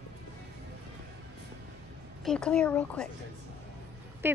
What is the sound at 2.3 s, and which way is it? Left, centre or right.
Speech, centre.